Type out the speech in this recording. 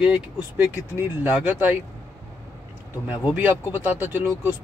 कि उस पर कितनी लागत आई, तो मैं वो भी आपको बताता चलूँ कि उस।